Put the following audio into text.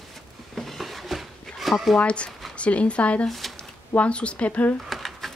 Off-white seal inside, one shoes paper.